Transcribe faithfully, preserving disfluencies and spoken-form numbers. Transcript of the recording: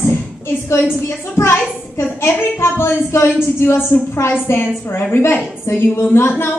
It's going to be a surprise because every couple is going to do a surprise dance for everybody. So you will not know.